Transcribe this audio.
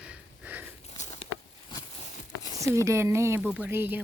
สวีเดนนี่บลูเบอร์รี่เยอะ